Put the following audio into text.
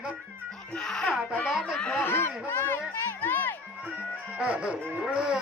ครับ แต่น้องไม่กลัวพี่ครับวันนี้ โอ้โห